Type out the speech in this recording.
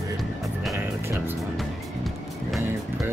I forgot I had a caps lock. Okay,